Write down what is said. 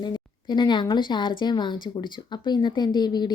പിന്നെ ഞങ്ങൾ ഷാർജയും വാങ്ങിച്ച് കുടിച്ചു. അപ്പോൾ ഇന്നത്തെ എന്റെ ഈ വീഡിയോ.